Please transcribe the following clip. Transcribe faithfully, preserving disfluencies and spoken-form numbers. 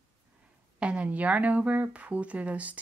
And then yarn over, pull through those